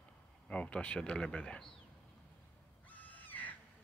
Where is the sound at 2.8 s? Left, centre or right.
Centre.